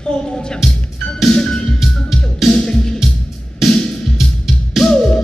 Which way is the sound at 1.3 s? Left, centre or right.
Left.